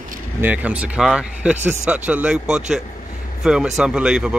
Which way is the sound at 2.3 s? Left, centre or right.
Centre.